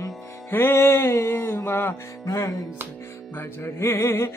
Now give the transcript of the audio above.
हे मानस भजरे.